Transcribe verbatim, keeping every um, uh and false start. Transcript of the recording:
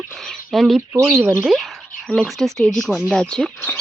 And இப்போது இது வந்து நெக்ஸ்ட்டு ஸ்டேஜுக்கு வந்தாச்சு.